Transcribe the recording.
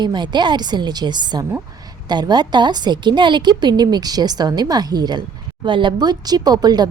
మేమైతే అరిసెల్ని చేస్తాము. తర్వాత సెకినాలకి పిండి మిక్స్ చేస్తోంది మా హీరల్. వాళ్ళ బుజ్జి పోపుల.